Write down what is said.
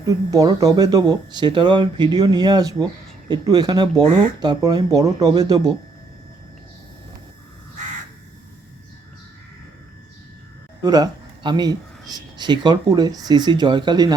একটু বড় টবে দেবো, সেটারও আমি ভিডিও নিয়ে আসবো। একটু এখানে বড় হোক, তারপর আমি বড় টবে দেবো। বন্ধুরা, আমি শিখরপুরে শ্রী শ্রী জয়কালী।